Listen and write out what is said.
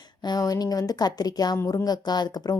நீங்கள் வந்து கத்திரிக்காய், முருங்கைக்காய், அதுக்கப்புறம்.